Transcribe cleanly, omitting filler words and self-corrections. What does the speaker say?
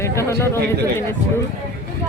এটা হলো রমিজউদ্দিন স্কুল।